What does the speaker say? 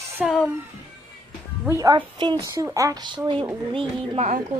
So we are fin to actually leave. My uncle